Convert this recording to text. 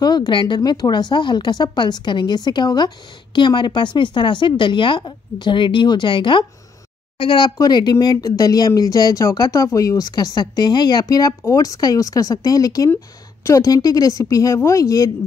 तो ग्राइंडर में थोड़ा सा हल्का सा पल्स करेंगे। इससे क्या होगा कि हमारे पास में इस तरह से दलिया रेडी हो जाएगा। अगर आपको रेडीमेड दलिया मिल जाए जौ का तो आप वो यूज़ कर सकते हैं, या फिर आप ओट्स का यूज़ कर सकते हैं, लेकिन जो ऑथेंटिक रेसिपी है वो ये।